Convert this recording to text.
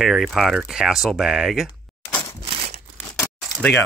Harry Potter castle bag. They got